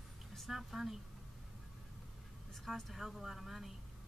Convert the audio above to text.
It's not funny. This cost a hell of a lot of money.